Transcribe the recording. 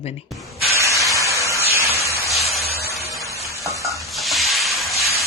ಬನ್ನಿ.